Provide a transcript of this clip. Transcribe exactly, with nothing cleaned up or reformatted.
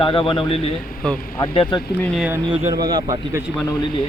जागा बनवलेली आहे. हो. अड्ड्याचं तुम्ही नि- नियोजन बघा, फाटी कशी बनवलेली आहे.